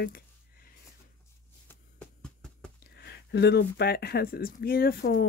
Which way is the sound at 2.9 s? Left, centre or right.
Left.